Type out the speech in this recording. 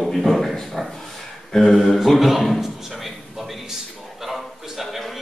Di protesta. Però, scusami, va benissimo, però questa è